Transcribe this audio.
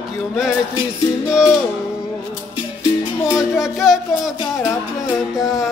Que o mestre ensinou, mostra que cortar a planta.